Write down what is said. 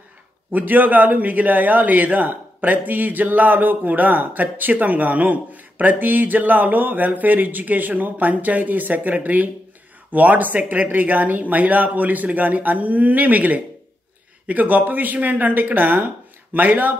ఉద్యోగాలు మిగిలాయా లేదా? ప్రతి జిల్లాలో కూడా ఖచ్చితంగాను ప్రతి జిల్లాలో welfare education, panchayat secretary, ward secretary కానీ, మహిళా పోలీసులు కానీ అన్నీ మిగిలాయి. ఇక గొప్ప విషయం ఏంటంటే ఇక్కడ మహిళా